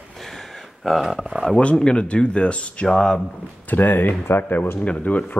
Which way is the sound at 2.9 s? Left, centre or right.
Centre.